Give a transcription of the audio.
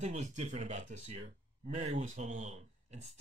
Thing was different about this year. Mary was home alone, and